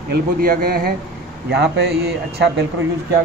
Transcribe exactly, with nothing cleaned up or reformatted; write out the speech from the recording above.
Elbow दिया गया है। यहाँ पे ये अच्छा वेलक्रो यूज किया।